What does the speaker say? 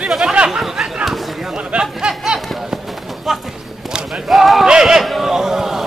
Arriva, Beltra!